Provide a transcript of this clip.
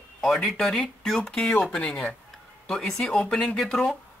Auditory tube की ही opening है। तो इसी ओपनिंग के थ्रू।